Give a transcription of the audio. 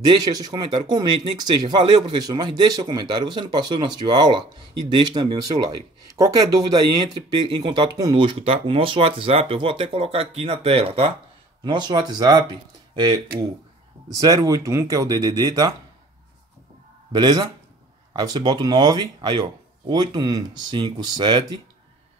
Deixe aí seus comentários, comente, nem que seja valeu, professor, mas deixe seu comentário. Você não passou, não assistiu a aula? E deixe também o seu like. Qualquer dúvida aí, entre em contato conosco, tá? O nosso WhatsApp, eu vou até colocar aqui na tela, tá? Nosso WhatsApp é o 081, que é o DDD, tá? Beleza? Aí você bota o 9, aí ó, 8157.